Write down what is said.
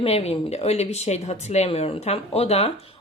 Evi miydi? Öyle bir şeydi, hatırlayamıyorum tam. O da.